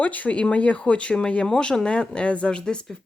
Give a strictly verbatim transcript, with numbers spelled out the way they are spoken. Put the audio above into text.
І моє хочу, і моє можу не е, завжди співпадають.